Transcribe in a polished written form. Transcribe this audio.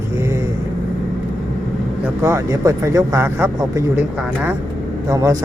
เค แล้วก็เดี๋ยวเปิดไฟเลี้ยวขวาครับ ออกไปอยู่เลนขวานะตอนมอเตอร์ไซ